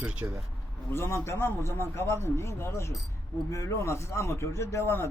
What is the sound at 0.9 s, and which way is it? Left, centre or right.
Speech, left.